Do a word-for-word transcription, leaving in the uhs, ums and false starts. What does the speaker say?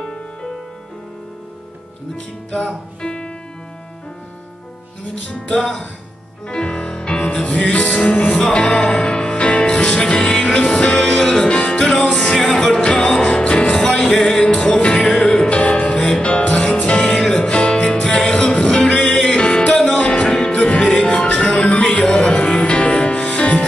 Ne me quitte pas, ne me quitte pas. On a vu souvent rejaillir le feu de l'ancien volcan qu'on croyait trop vieux. Il est, paraît-il, des terres brûlées donnant plus de blé qu'un meilleur avril. Et